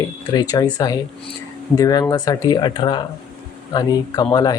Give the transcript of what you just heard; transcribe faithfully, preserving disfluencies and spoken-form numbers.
त्रेचाळीस आहे. दिव्यांगासाठी अठरा आणि कमाल आहे.